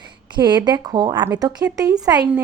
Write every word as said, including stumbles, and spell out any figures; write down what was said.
খেয়ে দেখো, আমি তো খেতেই চাই না।